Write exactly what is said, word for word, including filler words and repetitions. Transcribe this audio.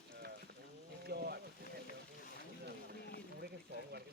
สุดยอด กูได้แค่สองวัน.